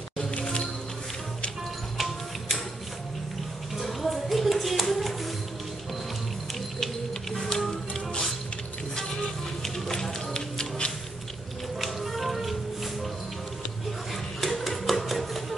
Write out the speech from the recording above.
上手。はい、こっちへ。